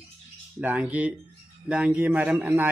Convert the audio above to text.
Lanky lanky മരം എന്ന.